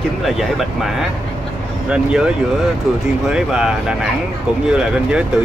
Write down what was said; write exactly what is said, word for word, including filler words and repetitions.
Chính là dãy Bạch Mã, ranh giới giữa Thừa Thiên Huế và Đà Nẵng, cũng như là ranh giới tự.